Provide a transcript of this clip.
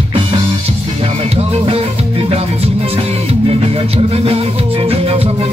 Stíháme kalohy, ty trávy přímostí, hnědý a červený, slouží nám za.